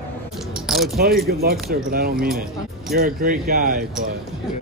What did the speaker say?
I would tell you good luck, sir, but I don't mean it. You're a great guy, but.